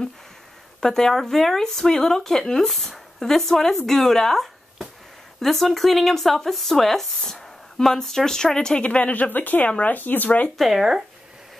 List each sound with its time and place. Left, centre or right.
0.7 s speech: centre
8.8 s speech: left
10.6 s speech: centre